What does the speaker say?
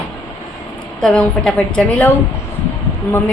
તો હવે હું ફટાફટ જમી લઉં. મમ્મી.